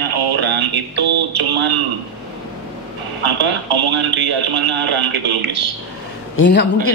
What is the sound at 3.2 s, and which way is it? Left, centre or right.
Speech, right.